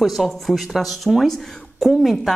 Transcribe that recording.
Foi só frustrações, comentários.